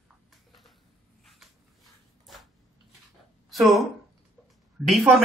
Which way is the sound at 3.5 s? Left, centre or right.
Centre.